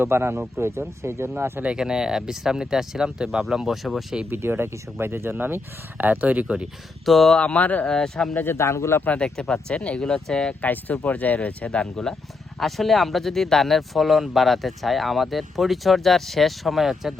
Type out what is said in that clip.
বানানো প্রয়োজন, সেই জন্য আসলে এখানে বিশ্রাম নিতে আসছিলাম। তো ভাবলাম বসে বসে এই ভিডিওটা কৃষক ভাইদের জন্য আমি তৈরি করি। তো আমার সামনে যে ধানগুলো আপনারা দেখতে পাচ্ছেন, এগুলো হচ্ছে কাইস্তুর পর্যায়ে রয়েছে ধানগুলা। আসলে আমরা যদি ধানের ফলন বাড়াতে চাই, আমাদের পরিচর্যার শেষ সময় হচ্ছে।